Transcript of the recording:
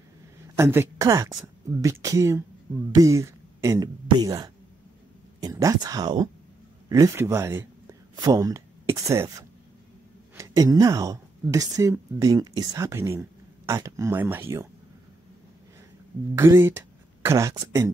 And the cracks became big and bigger. And that's how Rift Valley formed itself. And now the same thing is happening at Mai Mahiu. Great cracks and